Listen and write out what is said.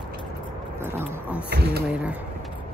But I'll see you later.